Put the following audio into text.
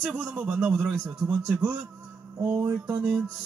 번째 분 한번 만나보도록 하겠습니다. 두 번째 분, 일단은.